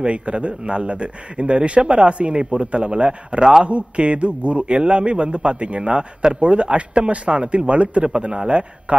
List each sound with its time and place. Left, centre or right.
0.0 s a man's voice: right